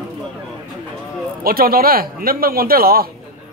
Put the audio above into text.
Ua tsaug ntau na, neb meej ua ntej los.